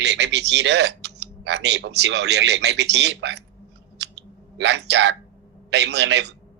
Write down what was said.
เลขในพิธีเด้อ บาดนี้ผมสิเว้าเรื่องเลขในพิธี บาด หลังจากได้มื้อใน